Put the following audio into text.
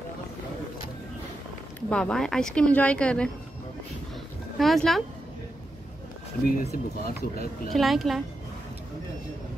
बाबा ice cream enjoy कर रहे हैं। हाँ असलान, अभी जैसे बुखार से उठा है। खिलाएं खिलाएं।